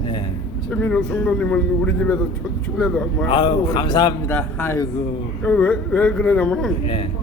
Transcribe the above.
예. 최민우 성도님은 우리 집에도 초대도 한번 아유, 하고. 감사합니다. 아이고. 왜 그러냐면 예.